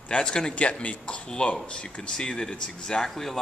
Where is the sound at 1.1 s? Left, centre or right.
Left.